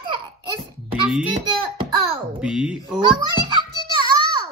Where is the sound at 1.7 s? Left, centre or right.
Centre.